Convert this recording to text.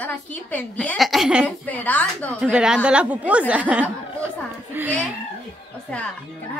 Aquí pendiente, esperando. Esperando la pupusa. Esperando la pupusa. Así que, o sea, que no